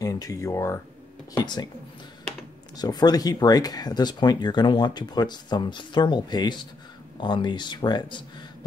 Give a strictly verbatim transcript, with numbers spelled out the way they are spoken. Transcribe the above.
into your heatsink. So for the heatbreak, at this point you're going to want to put some thermal paste on these threads.